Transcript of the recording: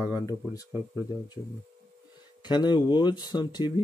বাগানটা পরিষ্কার করে দেওয়ার জন্য। Can I watch some TV?